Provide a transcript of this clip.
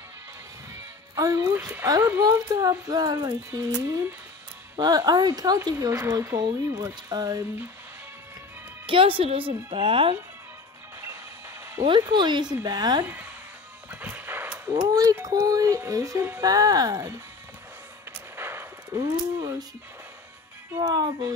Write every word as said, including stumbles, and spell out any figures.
I wish I would love to have that on my team, but I count the heroes Rolycoly, which I guess it isn't bad. Rolycoly isn't bad. Rolycoly isn't bad. Ooh, I should probably.